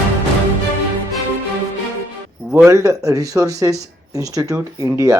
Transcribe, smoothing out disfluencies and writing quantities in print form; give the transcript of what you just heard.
World Resources Institute India.